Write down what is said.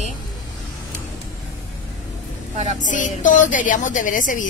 Para Sí, todos deberíamos de ver ese video.